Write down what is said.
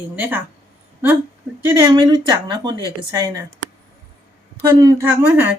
งได้ค่ะ เนาะเจ๊แดงไม่รู้จักนะคุณเอกชัยนะ เพิ่นทักมาหา